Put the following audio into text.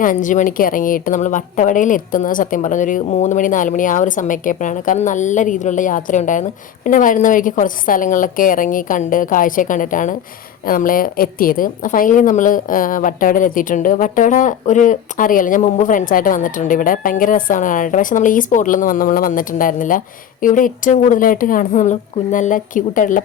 5 മണിക്ക് ഇറങ്ങിയിട്ട് നമ്മൾ വട്ടവടയിൽ എത്തുന്നത് സത്യം പറഞ്ഞൊരു 3 മണി 4 മണി ആ ഒരു സമയമൊക്കെ ആയപ്പോഴാണ്. കാരണം നല്ല രീതിയിലുള്ള യാത്രയുണ്ടായിരുന്നു. പിന്നെ വരുന്ന വഴിക്ക് കുറച്ച് സ്ഥലങ്ങളിലൊക്കെ ഇറങ്ങി കണ്ട് കാഴ്ച കണ്ടിട്ടാണ് നമ്മൾ എത്തിയത്. ഫൈനലി നമ്മൾ വട്ടവടയിൽ എത്തിയിട്ടുണ്ട്. വട്ടവട ഒരു അറിയാലോ, ഞാൻ മുമ്പ് ഫ്രണ്ട്സായിട്ട് വന്നിട്ടുണ്ട്. ഇവിടെ ഭയങ്കര രസമാണ് കാണാനായിട്ട്. പക്ഷേ നമ്മൾ ഈ സ്പോട്ടിലൊന്നും നമ്മൾ വന്നിട്ടുണ്ടായിരുന്നില്ല. ഇവിടെ ഏറ്റവും കൂടുതലായിട്ട് കാണുന്നത് നമ്മൾ നല്ല ക്യൂട്ടായിട്ടുള്ള